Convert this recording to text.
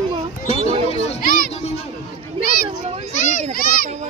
Sige, nakakatawa.